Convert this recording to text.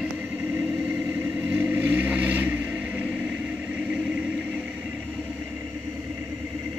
(no speech)